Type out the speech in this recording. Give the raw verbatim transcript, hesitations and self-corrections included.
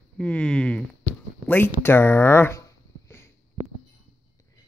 Hmm. Later.